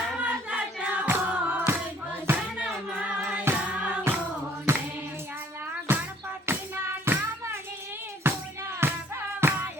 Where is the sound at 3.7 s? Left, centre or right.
Centre.